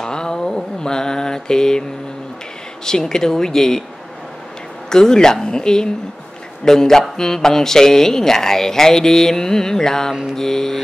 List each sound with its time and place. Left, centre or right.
0.0 s mantra: centre
2.8 s speech: centre
4.8 s speech: centre